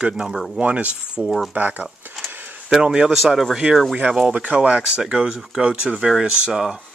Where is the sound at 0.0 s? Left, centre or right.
Centre.